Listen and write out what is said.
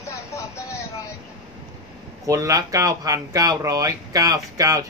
คนละ 9,999